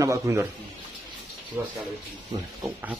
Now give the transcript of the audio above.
Pak Guntur? Dua sekali. Wah, kok.